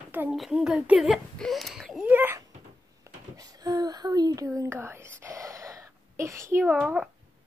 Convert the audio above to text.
Then you can go get it. Yeah. So how are you doing, guys? If you are